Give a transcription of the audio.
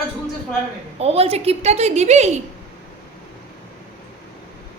ঝুলছে, সরাবে। ও বলছে কিপটা তুই দিবি?